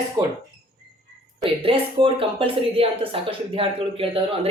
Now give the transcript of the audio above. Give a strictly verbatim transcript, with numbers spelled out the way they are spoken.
Code dress code compulsory ಇದೆಯಾ ಅಂತ ಸಾಕಷ್ಟು ವಿದ್ಯಾರ್ಥಿಗಳು ಕೇಳ್ತಾ ಇದ್ರು. ಅಂದ್ರೆ.